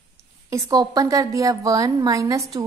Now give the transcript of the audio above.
इसको ओपन कर दिया 1 -2।